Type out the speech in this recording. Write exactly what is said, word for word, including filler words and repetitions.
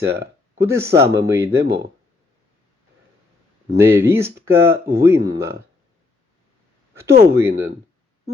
Куди саме ми йдемо? Невістка винна. Хто винен?